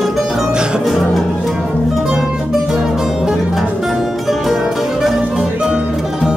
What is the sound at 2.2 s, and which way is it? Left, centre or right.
Music, centre.